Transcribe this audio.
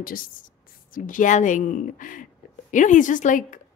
Just yelling. He's just like